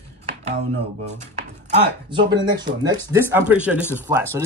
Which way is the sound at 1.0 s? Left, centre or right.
Centre.